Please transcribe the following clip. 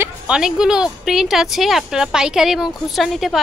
অনেকগুলো প্রিন্ট আছে, আপনারা পাইকারি এবং খুচরা নিতে পারবেন।